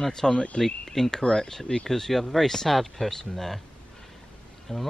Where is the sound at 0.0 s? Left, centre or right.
Centre.